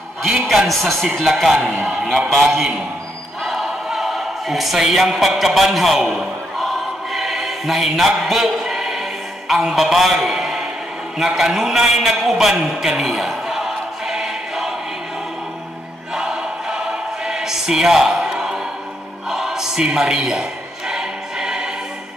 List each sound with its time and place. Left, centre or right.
0.5 s speech: centre
1.6 s a man's voice: right
1.9 s speech: centre
3.4 s choir: centre
9.5 s a man's voice: centre
16.2 s choir: centre
19.2 s a sound: centre